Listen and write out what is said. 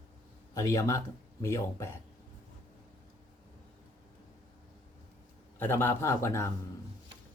อริยมรรคมีองค์8อาตมาภาพก็นำ